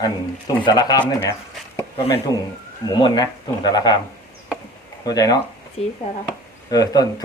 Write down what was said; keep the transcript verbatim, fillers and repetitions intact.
อันทุ่งสารคามนั่นไหม ก็แม่นทุ่งหมูมนนะทุ่งสารคาม เข้าใจเนาะ สีสาร เออต้น